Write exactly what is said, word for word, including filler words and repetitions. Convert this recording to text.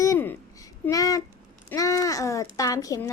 น หน้าหน้าเอ่อตามเข็ม